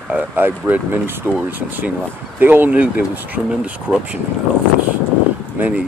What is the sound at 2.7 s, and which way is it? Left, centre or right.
Speech, right.